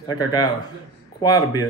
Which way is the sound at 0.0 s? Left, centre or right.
Centre.